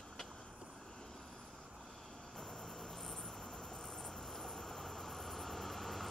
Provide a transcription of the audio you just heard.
(no speech)